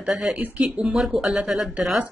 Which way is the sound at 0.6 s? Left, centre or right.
Centre.